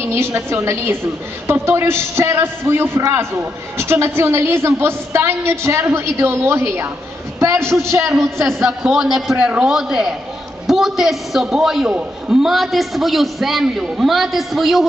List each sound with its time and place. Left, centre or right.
0.0 s a woman's voice: right
8.5 s a man's voice: centre